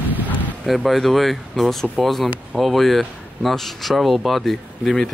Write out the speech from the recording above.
E, by the way, da vas upoznam, ovo je naš travel buddy, Dimitri.